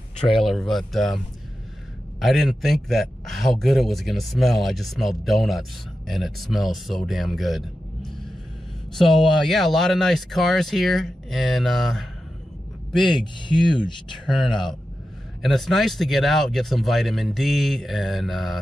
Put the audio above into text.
Trailer, but I didn't think that how good it was going to smell. I just smelled donuts, and it smells so damn good. So yeah, a lot of nice cars here, and big, huge turnout. And it's nice to get out, get some vitamin D, and